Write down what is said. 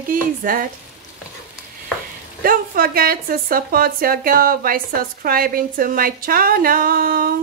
Gizzard. Don't forget to support your girl by subscribing to my channel.